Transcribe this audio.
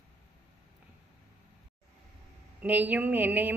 நெய்யும் எண்ணெயும்.